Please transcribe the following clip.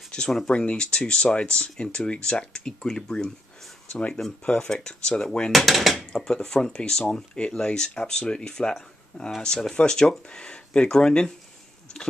Just want to bring these two sides into exact equilibrium to make them perfect so that when I put the front piece on, it lays absolutely flat. So the first job, bit of grinding.